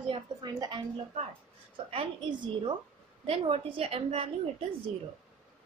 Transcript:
You have to find the angular part. So L is 0, then what is your M value? It is 0.